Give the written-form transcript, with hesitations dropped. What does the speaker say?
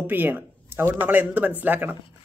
ചെയ്യാണ്. അതുകൊണ്ട് നമ്മൾ എന്ത് മനസ്സിലാക്കണം?